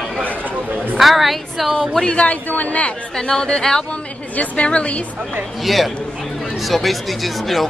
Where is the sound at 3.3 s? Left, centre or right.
Centre.